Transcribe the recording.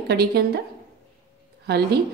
कढ़ी के अंदर हल्दी।